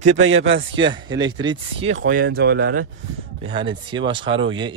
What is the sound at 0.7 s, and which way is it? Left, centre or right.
Speech, centre.